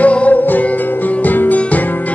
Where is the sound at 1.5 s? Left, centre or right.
Left.